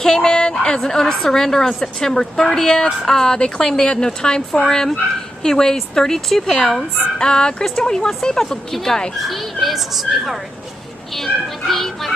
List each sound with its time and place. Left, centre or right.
0.0 s a woman's voice: centre
9.3 s speech: centre
11.1 s a woman's voice: centre